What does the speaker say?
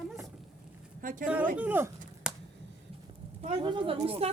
Ha kendine Dolu. Bayramda.